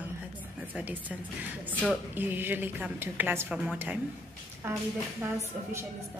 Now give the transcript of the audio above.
That's a distance. So you usually come to class from what time? The class officially starts.